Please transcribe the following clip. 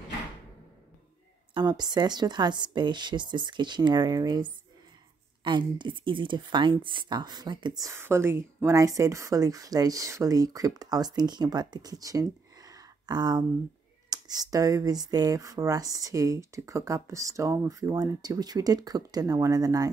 I'm obsessed with how spacious this kitchen area is, and it's easy to find stuff. Like, it's fully, when I said fully fledged, fully equipped, I was thinking about the kitchen. Stove is there for us to cook up a storm if we wanted to, which we did cook dinner one of the nights.